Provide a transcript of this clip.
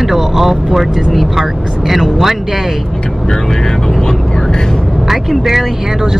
Handle all four Disney parks in one day. You can barely handle one park. I can barely handle just